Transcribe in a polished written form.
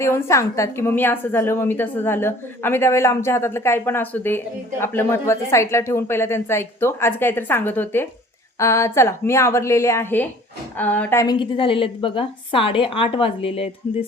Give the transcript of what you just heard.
येऊन सांगतात की मम्मी असं झालं, मम्मी तसं झालं. आम्ही त्यावेळेला आमच्या हातातलं काय पण असू दे, आपलं महत्वाचं साईडला ठेवून पहिला त्यांचं ऐकतो. आज काहीतरी सांगत होते. चला, मी आवरलेले आहे. टायमिंग किती झालेले आहेत बघा, 8:30 वाजलेले आहेत.